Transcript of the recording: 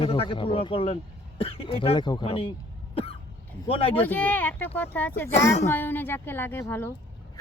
তাকে তুলনা করলেন, এটা মানে কোন আইডিয়া ওই যে একটা কথা আছে, যার নয়নে যাকে লাগে ভালো।